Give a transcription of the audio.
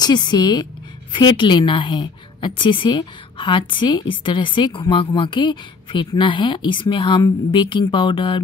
अच्छे से फेंट लेना है, अच्छे से हाथ से इस तरह से घुमा घुमा के फेंटना है। इसमें हम बेकिंग पाउडर,